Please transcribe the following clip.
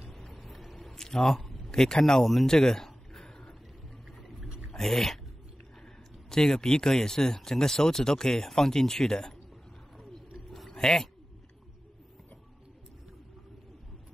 好，可以看到我们这个，哎，这个皮革也是整个手指都可以放进去的，哎。